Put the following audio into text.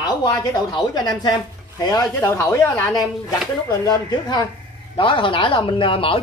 Mở qua chế độ thổi cho anh em xem. Thì chế độ thổi là anh em gặt cái nút lên lên trước ha. Đó, hồi nãy là mình mở.